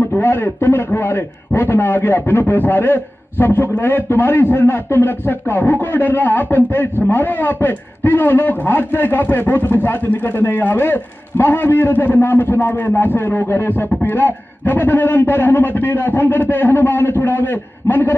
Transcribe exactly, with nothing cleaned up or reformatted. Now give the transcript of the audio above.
दुआरे तुम रखवारे, होत ना आज्ञा बिनु पैसारे। सब सुख लहे तुम्हारी शरणा, तुम रक्षक काहू को डरना। आपन तेज समारो आपे, तीनों लोक हांकते कापे। भूत पिशाच निकट नहीं आवे, महावीर जब नाम सुनावे। नासे रोग हरे सब पीरा, जपत निरंतर हनुमत बीरा। संकट ते हनुमान छुड़ावे, मन कर।